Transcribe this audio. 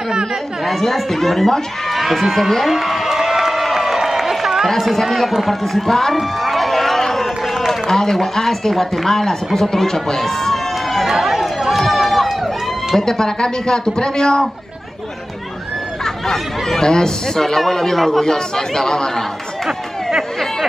Gracias, thank you very much. ¿Lo hiciste bien? Gracias, amiga, por participar. Ah, es que Guatemala se puso trucha, pues. Vente para acá, mija, tu premio. Eso, la abuela bien orgullosa. Está, vámonos.